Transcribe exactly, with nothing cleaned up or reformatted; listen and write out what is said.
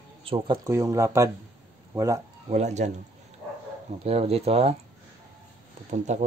Sukat ko yung lapad. Wala, wala dyan. Oh. Pero dito ha, pupunta ko.